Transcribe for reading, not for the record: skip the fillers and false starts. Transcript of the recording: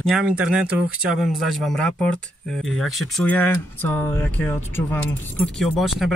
Nie mam internetu, chciałbym zdać wam raport, jak się czuję, jakie odczuwam skutki uboczne.